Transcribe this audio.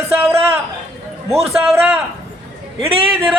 2000, 3000 ಇಡೀ.